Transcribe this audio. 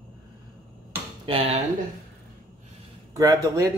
And grab the lid.